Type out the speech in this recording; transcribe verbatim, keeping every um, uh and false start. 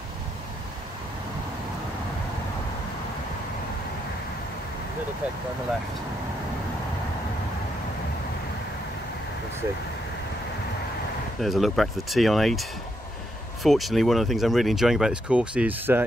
Little peck down the left. Let's see. There's a look back to the tee on eight. Fortunately, one of the things I'm really enjoying about this course is uh,